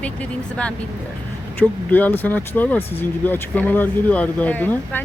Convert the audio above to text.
Beklediğimizi ben bilmiyorum. Çok duyarlı sanatçılar var sizin gibi, açıklamalar geliyor ardı ardına. Evet, ben